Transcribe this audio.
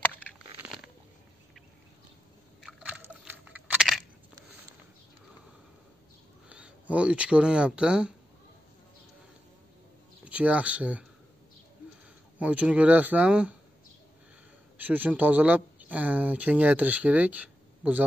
O 3 ko'rinyapti. 3 yaxshi. O uchini ko'ryapsizlarmi? Shu uchun tozalab kengaytirish kerak. Bu.